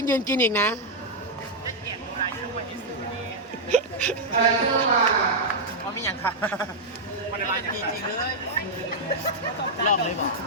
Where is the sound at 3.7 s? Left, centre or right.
Centre.